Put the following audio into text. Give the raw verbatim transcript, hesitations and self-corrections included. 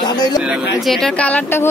যেটার কালারটা।